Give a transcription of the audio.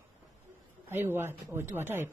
Haihuwa wata haifa.